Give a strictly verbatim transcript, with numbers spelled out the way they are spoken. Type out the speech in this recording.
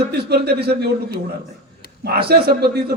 छत्तीस पर्यंत त्या देशात निवडणुकी होणार नाही. मग अशा संपत्तीचं.